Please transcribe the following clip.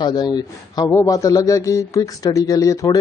आ जाएंगी। हाँ, वो बात अलग है कि क्विक स्टडी के लिए थोड़े।